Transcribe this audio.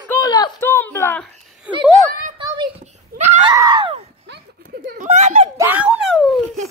Gola Tombla. No! My McDonald's!